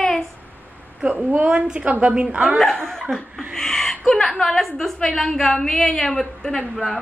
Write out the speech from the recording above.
Ket wen, sika gamin, ah. Kuna no alas 2 pay lang gamin, ania met to nagbla.